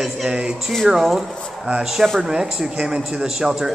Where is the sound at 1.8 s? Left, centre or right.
Centre.